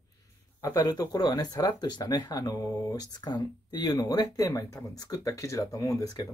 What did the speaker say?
当たるところはね、さらっとしたね、質感っていうのをね、テーマに多分作った生地だと思うんですけど。